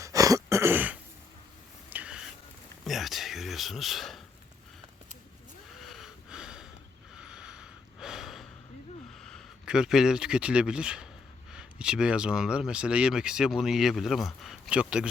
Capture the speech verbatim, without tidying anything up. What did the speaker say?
Evet, görüyorsunuz. Körpeleri tüketilebilir. İçi beyaz olanlar. Mesela yemek isteyen bunu yiyebilir ama çok da güzel.